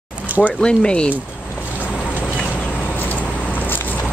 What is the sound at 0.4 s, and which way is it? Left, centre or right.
Speech, centre.